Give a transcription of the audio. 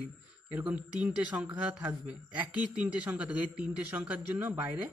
এরকম তিনটে সংখ্যা থাকবে, একই তিনটে সংখ্যা থাকবে। এই তিনটে সংখ্যার জন্য বাইরে।